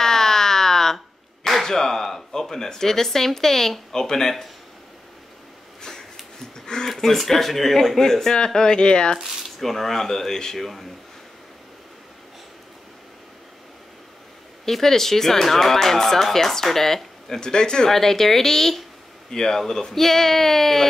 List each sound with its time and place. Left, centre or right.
0.0 s a sound: centre
0.9 s speech: centre
6.5 s a sound: centre
6.9 s speech: centre; by 9.2 s left
9.2 s speech: centre
14.6 s speech: centre
17.9 s speech: centre